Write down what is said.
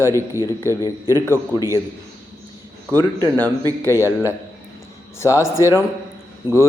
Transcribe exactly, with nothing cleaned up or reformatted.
அதிகாரிக்கு இருக்க இருக்கக்கூடியது. குருட்டு நம்பிக்கை அல்ல. சாஸ்திரம். குரு.